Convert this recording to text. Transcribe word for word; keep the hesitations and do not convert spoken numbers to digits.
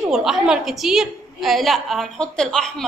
والأحمر كتير. آه لا، هنحط الأحمر.